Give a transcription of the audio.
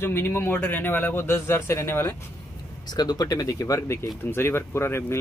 जो minimum order रहने वाला है वो 10,000 से रहने वाला है। इसका दुपट्टे में देखिए वर्क देखिए, एकदम जरी वर्क पूरा।